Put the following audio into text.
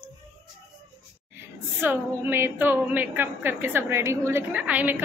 सो मैं तो मेकअप करके सब रेडी हूँ, लेकिन आई मेकअप।